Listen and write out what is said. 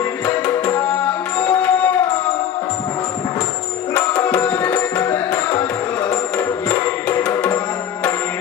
(no speech)